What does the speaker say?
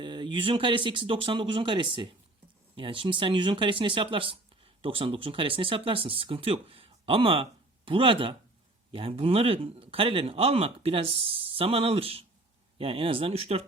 100'ün karesi eksi 99'un karesi. Yani şimdi sen 100'ün karesini hesaplarsın. 99'un karesini hesaplarsın. Sıkıntı yok. Ama burada yani bunların karelerini almak biraz zaman alır. Yani en azından 3-4